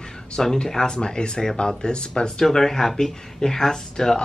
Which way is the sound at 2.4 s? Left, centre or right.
Centre.